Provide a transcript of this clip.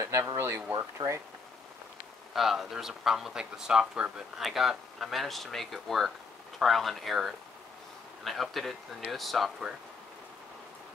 It never really worked right. There was a problem with like the software, but I managed to make it work, trial and error, and I updated it to the newest software.